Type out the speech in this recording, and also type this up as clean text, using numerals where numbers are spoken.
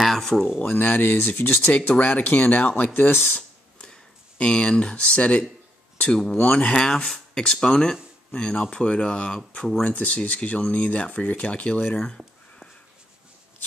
Half rule, and that is if you just take the radicand out like this and set it to 1/2 exponent, and I'll put parentheses because you'll need that for your calculator. It's